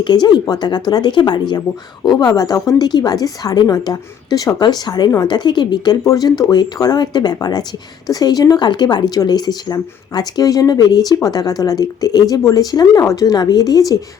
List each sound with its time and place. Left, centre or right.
0.0 s a woman's voice: left
6.1 s speech: left